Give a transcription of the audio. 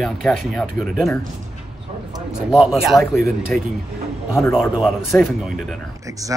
Down cashing out to go to dinner. It's a lot less likely than taking a $100 bill out of the safe and going to dinner. Exactly.